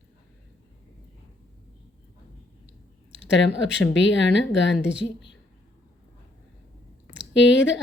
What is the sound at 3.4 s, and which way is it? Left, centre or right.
Speech, left.